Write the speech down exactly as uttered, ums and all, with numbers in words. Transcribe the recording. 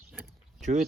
Чуєте?